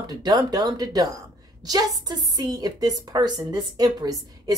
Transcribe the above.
To dumb, dumb, to dumb. Just to see if this person, this empress, is